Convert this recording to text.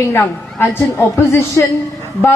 Ripengrang, an·ching opposition ba